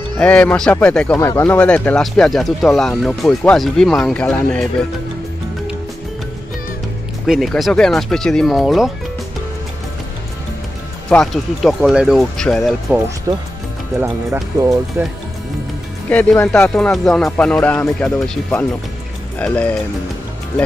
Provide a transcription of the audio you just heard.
Ma sapete com'è? Quando vedete la spiaggia tutto l'anno, poi quasi vi manca la neve. Quindi questo qui è una specie di molo, fatto tutto con le rocce del posto, che l'hanno raccolte, che è diventata una zona panoramica dove si fanno le